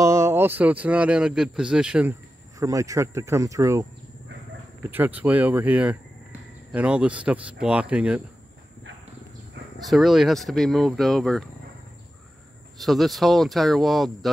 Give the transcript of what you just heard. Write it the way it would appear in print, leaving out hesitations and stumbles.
Also, it's not in a good position for my truck to come through. The truck's way over here, and all this stuff's blocking it. So really it has to be moved over. So this whole entire wall